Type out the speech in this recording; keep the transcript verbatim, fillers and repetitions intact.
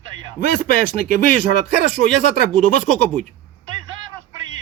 ВСПшники, Вишгород. Хорошо, я завтра буду. Во сколько будь? Ти зараз приїдь.